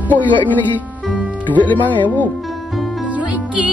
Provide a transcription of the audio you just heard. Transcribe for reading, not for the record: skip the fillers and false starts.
Apa iki kok ngene iki? Dhuwit 5.000. Yo iki.